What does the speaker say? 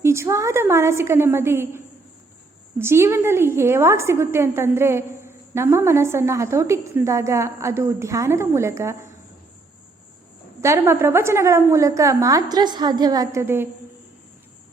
ನಿಜವಾದ ಮಾನಸಿಕ ನೆಮ್ಮದಿ ಜೀವನದಲ್ಲಿ ಯಾವಾಗ ಸಿಗುತ್ತೆ ಅಂತಂದರೆ, ನಮ್ಮ ಮನಸ್ಸನ್ನು ಹತೋಟಿಗೆ ತಂದಾಗ, ಅದು ಧ್ಯಾನದ ಮೂಲಕ, ಧರ್ಮ ಪ್ರವಚನಗಳ ಮೂಲಕ ಮಾತ್ರ ಸಾಧ್ಯವಾಗ್ತದೆ.